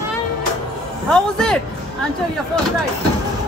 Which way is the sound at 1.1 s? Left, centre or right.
Centre.